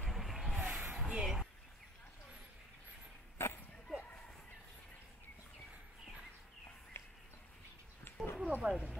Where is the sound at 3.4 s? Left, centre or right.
Left.